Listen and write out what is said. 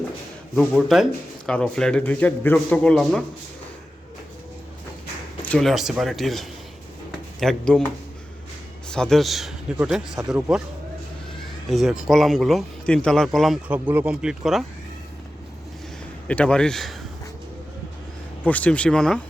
দুপুর টাইম, কারো ফ্ল্যাটে ঢুকে বিরক্ত করলাম না। চলে আসছে বাড়িটির একদম ছাদের নিকটে, ছাদের উপর। এই যে কলামগুলো, তিনতলার কলাম সবগুলো কমপ্লিট করা। এটা বাড়ির পশ্চিম সীমানা।